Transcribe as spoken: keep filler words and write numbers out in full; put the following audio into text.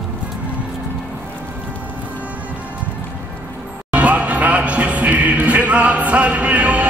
Пока часы двенадцать бьют.